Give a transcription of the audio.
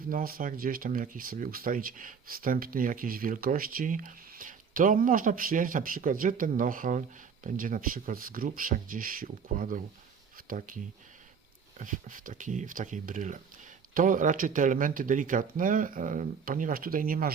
Nosa, gdzieś tam jakiś sobie ustalić wstępnie jakiejś wielkości, to można przyjąć na przykład, że ten nohal będzie na przykład z grubsza gdzieś się układał w takiej bryle. To raczej te elementy delikatne, ponieważ tutaj nie ma